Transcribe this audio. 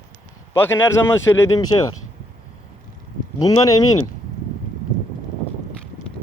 Bakın her zaman söylediğim bir şey var. Bundan eminim.